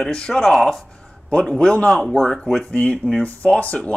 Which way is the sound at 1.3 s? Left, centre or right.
Left.